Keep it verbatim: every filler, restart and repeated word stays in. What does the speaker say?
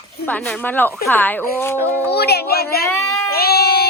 ป่านนั้นมาเลาะขายโอ้ โอ้เด็กเด็กเด็ก